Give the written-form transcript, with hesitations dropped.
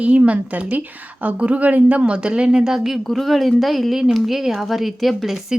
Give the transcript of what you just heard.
ಈ ಮಂತಲ್ಲಿ ಗುರುಗಳಿಂದ, ಮೊದಲನೇದಾಗಿ ಗುರುಗಳಿಂದ ಇಲ್ಲಿ ನಿಮಗೆ ಯಾವ ರೀತಿಯ ಬ್ಲೆಸ್ಸಿಂಗ್.